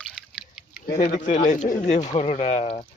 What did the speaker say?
পিছনের দিক চলে এসেছে যে বড়টা।